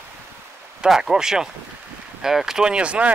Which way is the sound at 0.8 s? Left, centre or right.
Centre.